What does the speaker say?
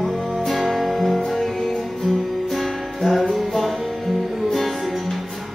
อยยิ้ม แต่ระวังรู้สึก